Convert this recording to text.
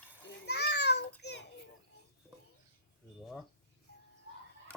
Hyvä.